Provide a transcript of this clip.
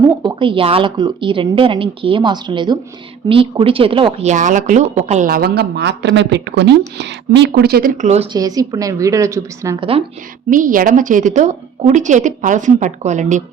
ఒక యాలకులు, ఈ రెండేనండి, ఇంకేం అవసరం లేదు. మీ కుడి చేతిలో ఒక యాలకులు, ఒక లవంగం మాత్రమే పెట్టుకొని మీ కుడి చేతిని క్లోజ్ చేసి, ఇప్పుడు నేను వీడియోలో చూపిస్తున్నాను కదా, మీ ఎడమ చేతితో కుడి చేతి పల్స్ని పట్టుకోవాలండి.